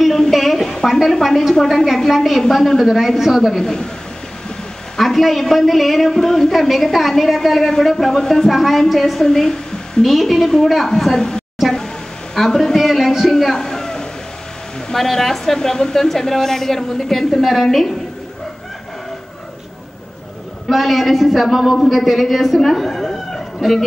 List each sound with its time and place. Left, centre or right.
0.0 s a sound: centre
0.8 s a woman's voice: centre
2.0 s a woman's voice: centre
2.6 s a woman's voice: centre
3.6 s a woman's voice: centre
4.9 s a woman's voice: centre
8.5 s a woman's voice: centre
10.0 s a woman's voice: centre
12.7 s music: centre
13.3 s a sound: centre
14.9 s a woman's voice: centre
20.7 s a woman's voice: centre
22.6 s chicken: centre